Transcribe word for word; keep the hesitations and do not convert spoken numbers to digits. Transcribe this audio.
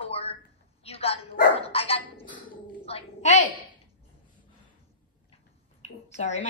You got in the world. I got like. Hey! Sorry, my